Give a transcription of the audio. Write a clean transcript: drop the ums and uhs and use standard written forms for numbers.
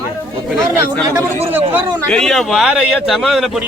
ஐயா வார ஐயா சமாதானப்படி.